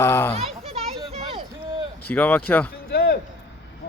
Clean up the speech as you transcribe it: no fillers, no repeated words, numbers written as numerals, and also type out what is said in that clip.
기가 막혀.